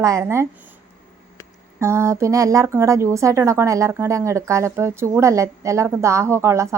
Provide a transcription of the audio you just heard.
പിന്നെ എല്ലാവർക്കും കൂടെ ജ്യൂസായിട്ട് ഉണ്ടാക്കുകയാണെങ്കിൽ എല്ലാവർക്കും കൂടെ അങ്ങ് എടുക്കാമല്ലോ. ഇപ്പോൾ ചൂടല്ലേ, എല്ലാവർക്കും ദാഹമൊക്കെ ഉള്ള.